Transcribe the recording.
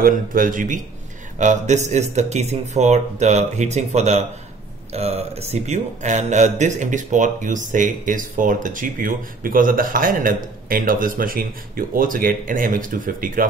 512 GB. This is the casing for the heatsink for the CPU, and this empty spot you say is for the GPU, because at the higher end of this machine you also get an MX250 graphics.